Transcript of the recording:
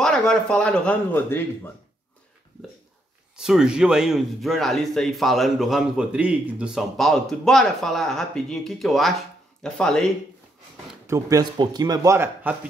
Bora agora falar do James Rodríguez, mano. Surgiu aí um jornalista aí falando do James Rodríguez, do São Paulo, tudo. Bora falar rapidinho o que que eu acho. Já falei que eu penso um pouquinho, mas bora rapidinho.